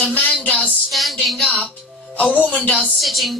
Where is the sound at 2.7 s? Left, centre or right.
Centre.